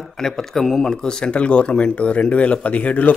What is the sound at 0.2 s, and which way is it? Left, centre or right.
Speech, centre.